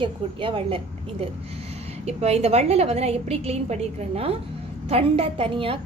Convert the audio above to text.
கூடிய வள்ளல் இது. இப்போ இந்த வள்ளலை வந்து நான் எப்படி க்ளீன் பண்ணியிருக்கிறேன்னா, தண்டை தனியாக